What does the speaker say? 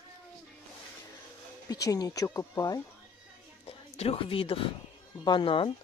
Печенье Чокопай трех видов. Банан.